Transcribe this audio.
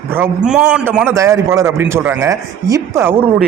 பிரம்மாண்டமான தயாரிப்பாளர் அப்படின்னு சொல்கிறாங்க. இப்போ அவருடைய